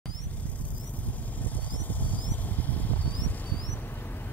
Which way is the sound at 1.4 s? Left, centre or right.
Left.